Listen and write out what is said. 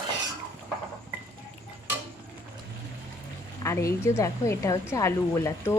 আর এই যে দেখো, এটা হচ্ছে আলু গোলা। তো